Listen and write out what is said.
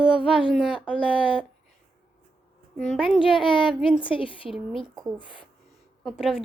Ważne, ale będzie więcej filmików o prawdziwym.